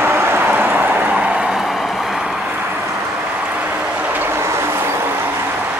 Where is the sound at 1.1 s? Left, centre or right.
Centre.